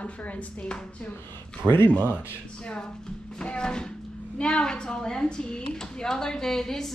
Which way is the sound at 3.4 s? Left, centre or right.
Left.